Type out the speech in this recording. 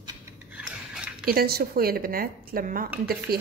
إذا شوفوا يا البنات لما ندفي.